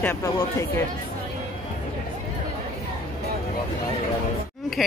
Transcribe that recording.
But we'll take it. Okay.